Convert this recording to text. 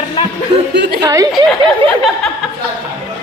Ay.